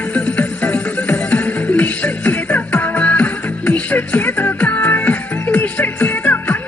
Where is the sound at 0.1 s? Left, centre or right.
Centre.